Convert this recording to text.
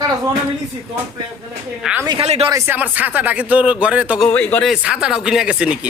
আমি খালি ডরাইছি আমার ছাতাটা কি তোর ঘরে, তোকে এই ঘরে ছাতাটাও কিনে গেছে নাকি?